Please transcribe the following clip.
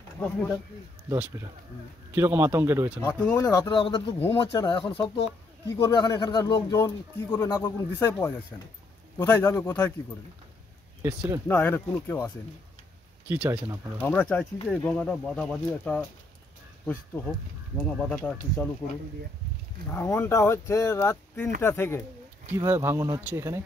10 metre. 10 metre. কীরকম আতঙ্কে রয়েছেন? আতঙ্ক মানে রাত্রে আমাদের তো ঘুম হচ্ছে না। এখন সব তো কি করবে এখন এখানকার লোকজন, কি করবে না করবে কোনো দিশাই পাওয়া যাচ্ছে না, কোথায় যাবে কোথায় কি করবে। এসেছিলেন? না, এখানে কোনো কেউ আসেনি। কি চাইছেন আপনারা? আমরা চাইছি যে এই গঙ্গাটা বাধা বাঁধি একটা প্রসিদ্ধ হোক, গঙ্গা বাধাটা একটু চালু করুক। ভাঙনটা হচ্ছে রাত 3টা থেকে। কিভাবে ভাঙন হচ্ছে এখানে?